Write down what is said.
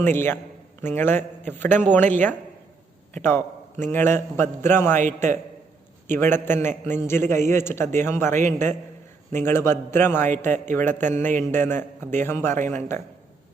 പോകുന്നില്ല, നിങ്ങൾ എവിടെയും പോണില്ല കേട്ടോ. നിങ്ങൾ ഭദ്രമായിട്ട് ഇവിടെ തന്നെ, നെഞ്ചിൽ കൈ വെച്ചിട്ട് അദ്ദേഹം പറയുന്നുണ്ട്, നിങ്ങൾ ഭദ്രമായിട്ട് ഇവിടെ തന്നെ ഉണ്ടെന്ന് അദ്ദേഹം പറയുന്നുണ്ട്.